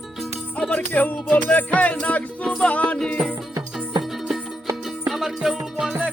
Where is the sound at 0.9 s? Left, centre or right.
Left.